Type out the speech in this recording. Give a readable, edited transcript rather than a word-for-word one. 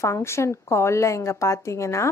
Function காலில் இங்கே பார்த்தீங்கன்னா.